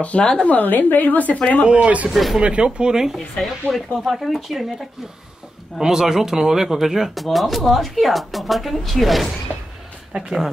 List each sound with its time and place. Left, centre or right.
0.2 s a woman's voice: left
0.5 s a woman's voice: left
1.6 s speech: right
3.3 s speech: centre
5.8 s speech: centre